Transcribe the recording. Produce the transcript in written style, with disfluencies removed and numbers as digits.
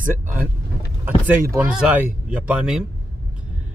עצי בונזאי יפנים.